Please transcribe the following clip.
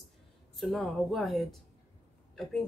So now I'll go ahead. I pin.